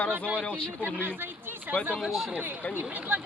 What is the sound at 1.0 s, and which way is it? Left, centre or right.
Speech, right.